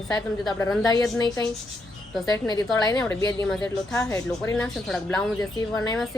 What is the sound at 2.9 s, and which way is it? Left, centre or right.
A woman's voice, centre.